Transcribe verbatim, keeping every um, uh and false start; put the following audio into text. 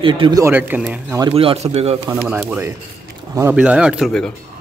Eighty rupees और add करने हैं। हमारी पूरी आठ सौ रुपये का खाना बनाया पूरा ये, हमारा बिल आया आठ सौ रुपये का।